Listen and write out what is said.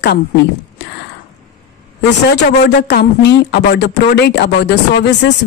Company. Research about the company, about the product, about the services.